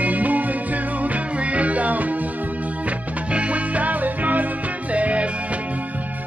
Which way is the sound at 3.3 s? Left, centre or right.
Right.